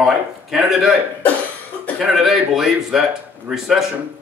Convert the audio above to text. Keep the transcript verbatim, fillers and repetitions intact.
All right, candidate A. Candidate A believes that recession